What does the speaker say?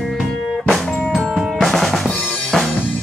(no speech)